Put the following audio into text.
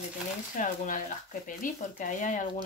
Tiene que ser alguna de las que pedí, porque ahí hay alguna.